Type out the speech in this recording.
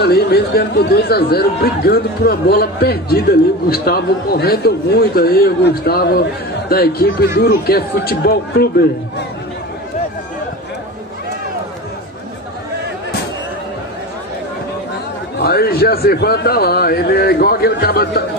Ali mesmo ganhando por 2-0, brigando por uma bola perdida ali. O Gustavo correndo muito aí, o Gustavo da equipe do Uruqué Futebol Clube. Aí Jessifan tá lá, ele é igual aquele cara.